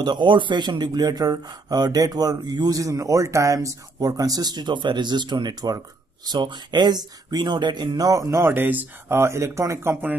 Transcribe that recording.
The old-fashioned regulator that were used in old times were consisted of a resistor network. So as we know that in nowadays electronic components.